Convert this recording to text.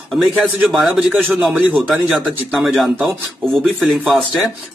और मेरे ख्याल से जो 12 बजे का शो नॉर्मली होता नहीं जहां तक जितना मैं जानता हूँ, वो भी फिलिंग फास्ट है।